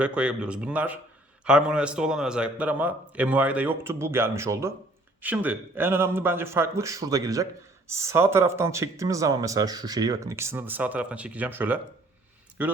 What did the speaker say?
Koyabiliyoruz. Bunlar HarmonyOS'te olan özellikler ama EMUI'de yoktu. Bu gelmiş oldu. Şimdi en önemli bence farklılık şurada gelecek. Sağ taraftan çektiğimiz zaman mesela şu şeyi, bakın, ikisini de sağ taraftan çekeceğim şöyle.